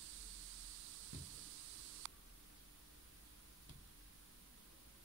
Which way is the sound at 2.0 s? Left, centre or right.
Right.